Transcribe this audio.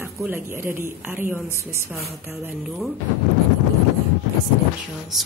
Aku lagi ada di Arion Swiss-Belhotel Bandung dan ini adalah Presidential.